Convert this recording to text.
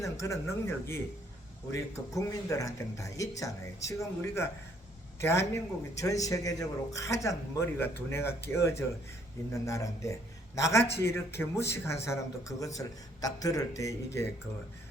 그런 능력이 우리 그 국민들한테는 다 있잖아요. 지금 우리가 대한민국이 전 세계적으로 가장 머리가 두뇌가 깨어져 있는 나라인데 나같이 이렇게 무식한 사람도 그것을 딱 들을 때 이게 그